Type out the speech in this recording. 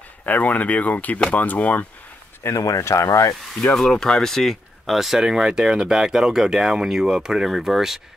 Everyone in the vehicle can keep the buns warm in the wintertime, all right? You do have a little privacy setting right there in the back. That'll go down when you put it in reverse.